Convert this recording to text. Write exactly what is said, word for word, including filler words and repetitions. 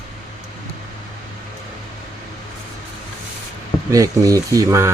เลขมีที่มา